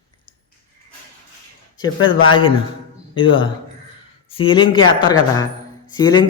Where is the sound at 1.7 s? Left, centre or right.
Centre.